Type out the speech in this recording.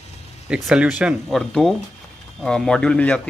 एक सोल्यूशन और दो मॉड्यूल मिल जाती।